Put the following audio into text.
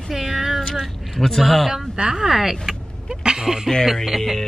Fam. What's up? Welcome back. Oh, there he is.